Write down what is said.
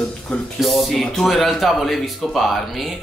Quel chiodo. Sì, tu in realtà volevi scoparmi.